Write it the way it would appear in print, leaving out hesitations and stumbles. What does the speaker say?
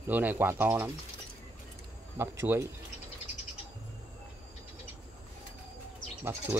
Lô này quả to lắm. Bắp chuối. Bắp chuối.